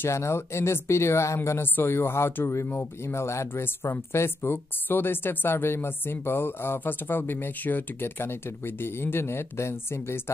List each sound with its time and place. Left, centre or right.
0.0 s speech: left